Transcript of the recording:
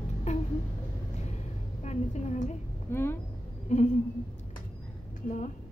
पानी चाहिँ नखाने। ल।